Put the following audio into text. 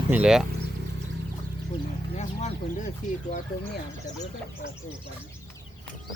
นี่แหละ พุ่นน่ะแม่ม่อนพุ่นเด้อสี่ตัวตัวเมียมันจะเด้อออกคู่กัน